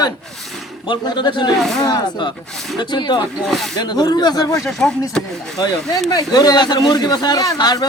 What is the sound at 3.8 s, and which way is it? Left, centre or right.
Speech, left.